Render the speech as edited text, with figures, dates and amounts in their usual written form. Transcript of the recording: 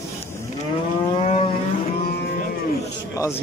Азыр.